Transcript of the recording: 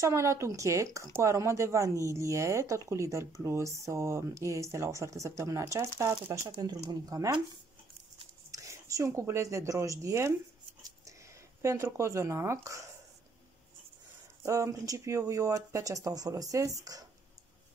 Și am mai luat un chec cu aromă de vanilie, tot cu Lidl Plus, este la ofertă săptămâna aceasta, tot așa pentru bunica mea. Și un cubuleț de drojdie pentru cozonac. În principiu eu pe aceasta o folosesc.